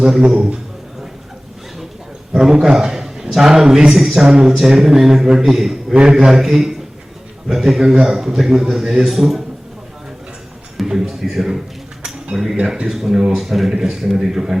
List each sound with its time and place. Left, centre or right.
0.3 s a man's voice: right
2.3 s a man's voice: centre
5.9 s speech: right; by 9.4 s centre
10.8 s music: centre
12.0 s a sound: centre
12.6 s speech: centre